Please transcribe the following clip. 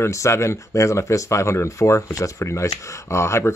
7, lands on a fist 504, which that's pretty nice. Hyper.